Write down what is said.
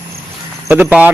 ഇത്.